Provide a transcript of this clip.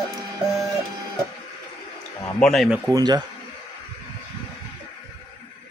Ah, mbona imekunja?